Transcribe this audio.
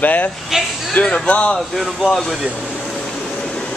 Beth? Doing a vlog with you.